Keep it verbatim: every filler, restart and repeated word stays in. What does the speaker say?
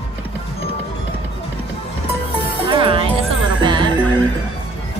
All right, that's a little bit.